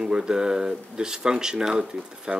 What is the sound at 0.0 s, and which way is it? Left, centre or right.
Speech, centre.